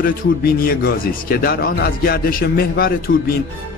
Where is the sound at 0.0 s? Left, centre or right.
Left.